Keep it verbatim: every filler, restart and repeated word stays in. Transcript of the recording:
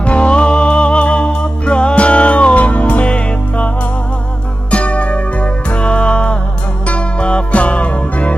ขอ พระองค์เมตตา ข้า มาเฝ้าเดียว